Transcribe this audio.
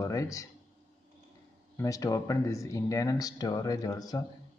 Must open this internal storage also.